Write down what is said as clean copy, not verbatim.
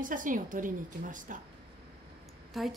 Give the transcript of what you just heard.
写真を撮りに行きました。体。